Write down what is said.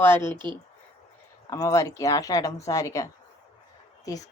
అమ్మవారికి ఆషాఢం సారిగా.